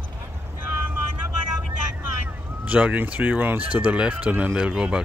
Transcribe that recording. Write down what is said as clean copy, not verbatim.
Jogging 3 rounds to the left and then they'll go back.